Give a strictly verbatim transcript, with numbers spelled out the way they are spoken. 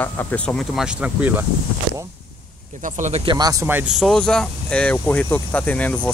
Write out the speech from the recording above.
A pessoa muito mais tranquila, tá bom? Quem está falando aqui é Márcio Maia de Souza, é o corretor que está atendendo você.